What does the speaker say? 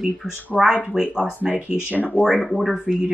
Be prescribed weight loss medication or in order for you to